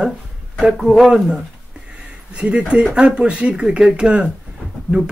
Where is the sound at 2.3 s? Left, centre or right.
Right.